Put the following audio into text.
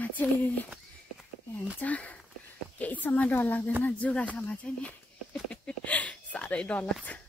चाहिँ के भन्छ, केहीसम्म डर लाग्दैन, जुगासम्म चाहिँ नि साह्रै डर लाग्छ।